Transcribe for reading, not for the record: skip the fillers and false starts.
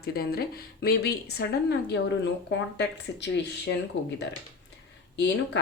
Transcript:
ಅಂದರೆ, may be ಸಡನ್ನಾಗಿ ಅವರು ನೋ ಕಾಂಟ್ಯಾಕ್ಟ್ ಸಿಚುವೇಶನ್ಗೆ ಹೋಗಿದ್ದಾರೆ. ಏನು.